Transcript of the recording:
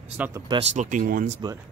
It's not the best looking ones, but